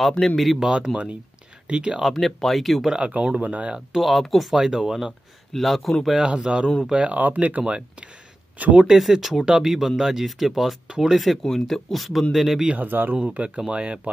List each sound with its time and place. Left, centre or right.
0.0 s a man's voice: centre
0.6 s a man's voice: right
2.0 s speech: centre
3.0 s a man's voice: right
3.9 s speech: centre
4.6 s speech: centre
5.5 s speech: centre
6.2 s a man's voice: right
7.2 s speech: right
8.8 s speech: centre
11.4 s speech: centre
12.7 s speech: right
13.1 s a man's voice: right